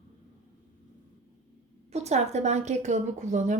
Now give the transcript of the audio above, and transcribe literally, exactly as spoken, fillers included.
Bu tarifte ben kek kalıbı kullanıyorum.